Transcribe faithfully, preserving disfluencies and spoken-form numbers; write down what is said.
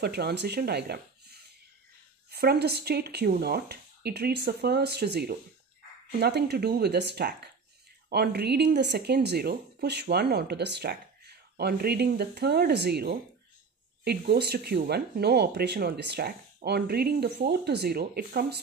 A transition diagram. From the state Q naught, it reads the first zero, nothing to do with the stack. On reading the second zero, push one onto the stack. On reading the third zero, it goes to Q one, no operation on the stack. On reading the fourth zero, it comes